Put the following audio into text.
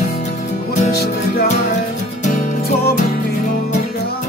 When shall they die and torment me no longer?